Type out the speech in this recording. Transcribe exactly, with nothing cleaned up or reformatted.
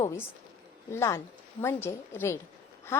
चोवीस लाल म्हणजे रेड हा.